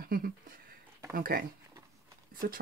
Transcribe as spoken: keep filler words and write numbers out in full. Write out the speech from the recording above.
Okay. It's a